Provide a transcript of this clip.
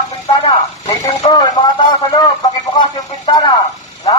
Bintana. Titingin ko, yung mga tao sa loob, pakibukas yung bintana.